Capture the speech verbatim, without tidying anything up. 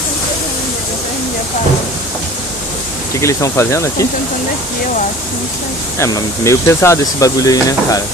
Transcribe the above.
O que que eles estão fazendo aqui? Estão tentando aqui, eu acho. Não sei. É, mas meio pesado esse bagulho aí, né, cara?